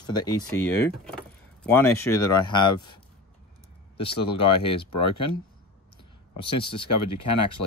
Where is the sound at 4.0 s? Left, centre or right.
Left.